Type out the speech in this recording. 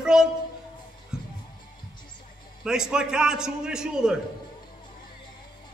Front. Nice quick hand, shoulder to shoulder.